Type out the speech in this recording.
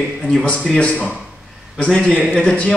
Они воскреснут. Вы знаете, эта тема.